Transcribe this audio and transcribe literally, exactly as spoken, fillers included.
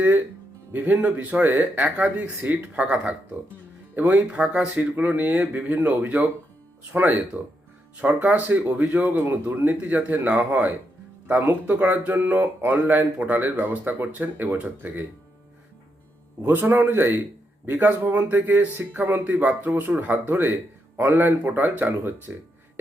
বিভিন্ন বিষয়ে একাধিক সিট ফাঁকা থাকতো এবং এই ফাঁকা সিটগুলো নিয়ে বিভিন্ন অভিযোগ শোনা যেত। সরকার সেই অভিযোগ এবং দুর্নীতি যাতে না হয় তা মুক্ত করার জন্য অনলাইন পোর্টালের ব্যবস্থা করছেন এবছর থেকেই। ঘোষণা অনুযায়ী বিকাশ ভবন থেকে শিক্ষামন্ত্রী ব্রাত্য বসুর হাত ধরে অনলাইন পোর্টাল চালু হচ্ছে।